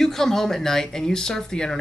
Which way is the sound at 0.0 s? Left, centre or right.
Centre.